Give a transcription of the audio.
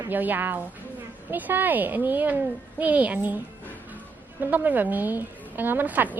ยาวๆ ไม่ใช่ อันนี้มันนี่นี่อันนี้ มันต้องเป็นแบบนี้อย่างนั้นมันขัด